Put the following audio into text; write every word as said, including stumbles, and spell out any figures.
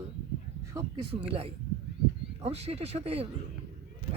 সব কিছু মিলাই। অবশ্যই এটার সাথে।